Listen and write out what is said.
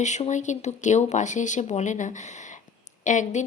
সময় কিন্তু কেউ পাশে এসে বলে না। একদিন।